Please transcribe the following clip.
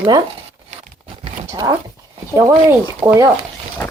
보면 자, 요거는 있고요.